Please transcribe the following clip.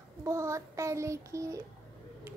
बहुत पहले की।